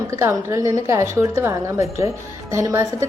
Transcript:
നമുക്ക് കൗണ്ടറിൽ നിന്ന് ക്യാഷ് കൊടുത്ത് വാങ്ങാൻ പറ്റുമേ. ധനുമാസത്തെ.